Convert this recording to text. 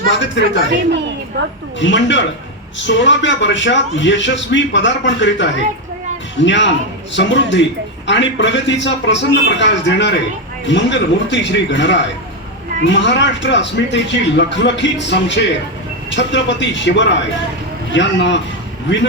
स्वागत करीत आहे. मंडळ 16व्या वर्षात यशस्वी पदार्पण करीत आहे. ज्ञान, समृद्धी आणि प्रगतीचा प्रसन्न प्रकाश देणारे मंगलमूर्ती श्री गणराय, महाराष्ट्र अस्मितेची लखलखीत समशेर छत्रपती शिवराय यांना.